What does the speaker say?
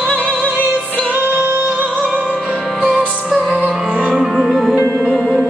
The sparrow.